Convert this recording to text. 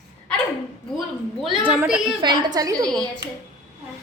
আরে বলে জামাটা ফ্যানটা চালিয়ে দেবো? গেছে।